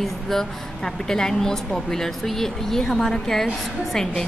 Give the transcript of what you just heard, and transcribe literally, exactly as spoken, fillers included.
Is the capital and most popular. So ये ये हमारा क्या है, सेंटेंस।